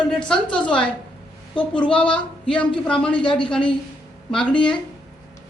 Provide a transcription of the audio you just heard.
100 संच जो आहे तो पुरवावा, ही आमची प्रामाणिक या ठिकाणी मागणी आहे.